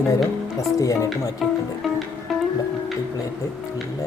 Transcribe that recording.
നേരം റെസ്റ്റ് ചെയ്യാനായിട്ട് മാറ്റിയിട്ടുണ്ട്. അടിപൊളിയായിട്ട് നല്ല.